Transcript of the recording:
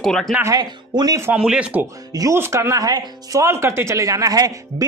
को रटना है, उन्हीं फॉर्मूलेस को यूज करना है, सॉल्व करते चले जाना है।